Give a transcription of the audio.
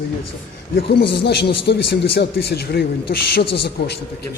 Здається, в якому зазначено 180 тисяч гривень. То що це за кошти такі?